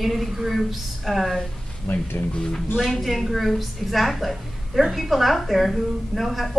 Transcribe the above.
Community groups, LinkedIn groups. LinkedIn groups, exactly. There are people out there who know how,